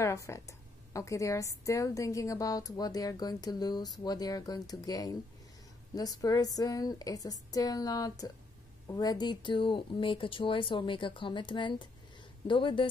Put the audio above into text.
Afraid. Okay, they are still thinking about what they are going to lose, what they are going to gain. This person is still not ready to make a choice or make a commitment. Though with this